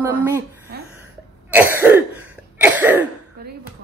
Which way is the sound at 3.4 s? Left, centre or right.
Right.